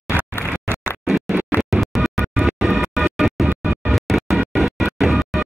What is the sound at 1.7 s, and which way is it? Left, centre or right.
Music, centre.